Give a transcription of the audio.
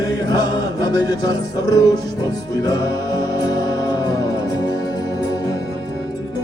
Ha, nadejdzie czas, a wrócisz pod swój dach.